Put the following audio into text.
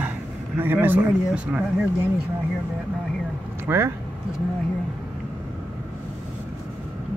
Oh, here it is. Right here, Danny's right here, right here. Where? This one right here.